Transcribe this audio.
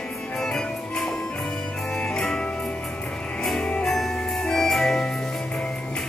(no speech)